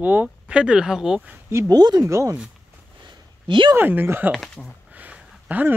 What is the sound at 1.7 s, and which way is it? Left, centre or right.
Speech, right.